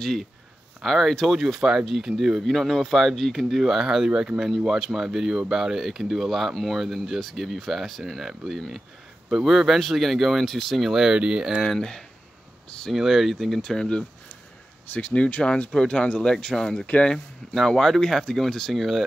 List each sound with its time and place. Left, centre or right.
0.0 s speech: centre
11.6 s speech: centre
12.9 s speech: centre
13.6 s speech: centre
14.9 s speech: left; by 16.8 s centre
16.8 s speech: left
17.6 s speech: centre